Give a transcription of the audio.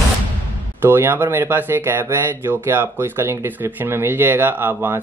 तो यहाँ पर मेरे पास एक ऐप है जो कि आपको इसका लिंक डिस्क्रिप्शन में मिल जाएगा, आप वहाँ।